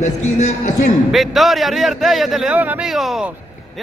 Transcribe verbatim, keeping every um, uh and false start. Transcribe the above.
La esquina azul. Victoria, Rider Telles de León, amigos.